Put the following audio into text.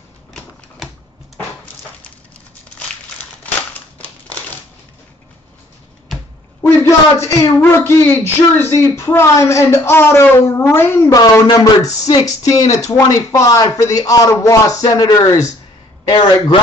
We've got a rookie jersey prime and auto rainbow numbered 16 of 25 for the Ottawa Senators, Eric